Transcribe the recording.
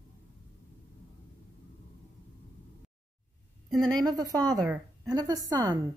In the name of the Father, and of the Son,